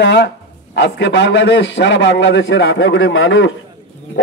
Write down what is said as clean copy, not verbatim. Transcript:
আজকে বাংলাদেশ, সারা বাংলাদেশের 18 কোটি মানুষ।